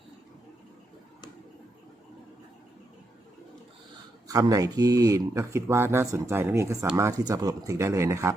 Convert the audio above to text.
คำไหนที่นักคิดว่าน่าสนใจนักเรียนก็สามารถที่จะจดบันทึกได้เลยนะครับ